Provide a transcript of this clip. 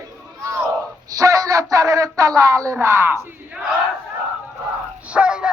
স্বৈরাচারের দালালেরা।